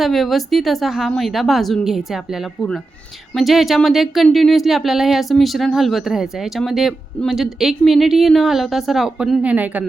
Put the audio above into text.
व्यवस्थित असा हा मैदा भाजून घ्यायचा आहे आपल्याला पूर्ण. म्हणजे ह्याच्यामध्ये कंटिन्युअसली आपल्याला हे असं मिश्रण हलवत राहायचं आहे. ह्याच्यामध्ये म्हणजे एक मिनिटही न हलवता असं पण हे नाही करणार.